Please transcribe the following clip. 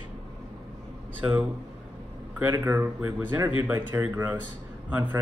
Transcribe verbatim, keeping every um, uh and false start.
So Greta Gerwig was interviewed by Terry Gross on Fresh.